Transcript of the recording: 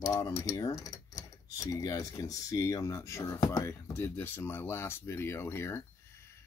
Bottom here so you guys can see. I'm not sure if I did this in my last video here.